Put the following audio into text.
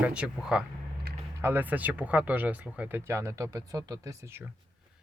Чепуха. Але ця чепуха теж, слухайте, тяне то 500, то 1000.